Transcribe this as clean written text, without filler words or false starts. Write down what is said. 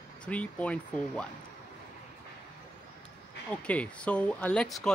3.41. Okay, so let's call